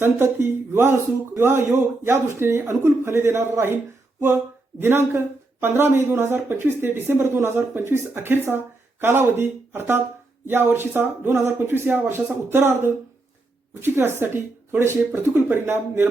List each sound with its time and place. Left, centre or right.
0.0 s speech: right
4.8 s speech: right